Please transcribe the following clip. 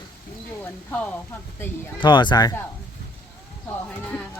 มันอยู่อันท่อความเตียง ท่อไส เจ้า ท่อไฮ่นาเข